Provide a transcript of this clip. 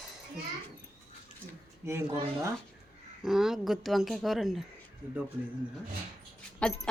ఏం కూర? గుత్తి వంకాయ కూర అండి. డబ్బులు. అది.